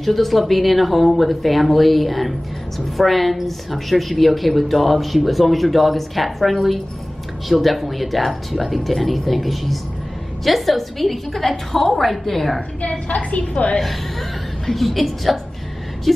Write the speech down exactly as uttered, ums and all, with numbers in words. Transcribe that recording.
She'll just love being in a home with a family and some friends. I'm sure she'll be okay with dogs. She, as long as your dog is cat friendly, she'll definitely adapt to, I think, to anything, because she's just so sweet. And look at that toe right there. She's got a tuxie foot. She's just, she's